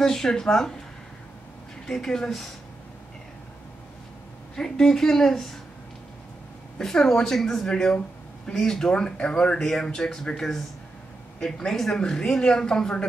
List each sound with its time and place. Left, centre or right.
0.0 s a woman's voice: centre
1.9 s a woman's voice: centre
4.6 s a woman's voice: centre
6.8 s a woman's voice: centre